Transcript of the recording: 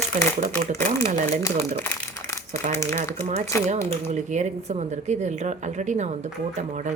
பண்ணி கூட போட்டுக்கலாம், நல்லா லென்த் வந்துடும். ஸோ பாருங்களேன், அதுக்கு மேட்சிங்காக வந்து உங்களுக்கு இயரிங்ஸும் வந்திருக்கு. இது ஆல்ரெடி நான் வந்து போட்ட மாடல்.